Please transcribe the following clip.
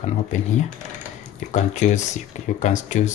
Can open here. You can choose.